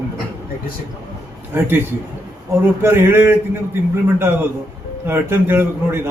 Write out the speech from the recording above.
ITC ಅವ್ರು ಒಪ್ಪ್ಯಾರ. ಹೇಳೇ ಹೇಳ್ತೀನಿ ಮತ್ತು ಇಂಪ್ಲಿಮೆಂಟ್ ಆಗೋದು. ನಾವು ಎಷ್ಟಂತ ಹೇಳ್ಬೇಕು ನೋಡಿ.